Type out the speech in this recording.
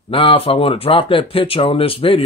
Now, if I want to drop that picture on this video,